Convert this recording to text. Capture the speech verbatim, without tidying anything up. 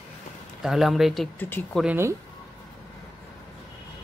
তাহলে আমরা এটা একটু ঠিক করে নেই।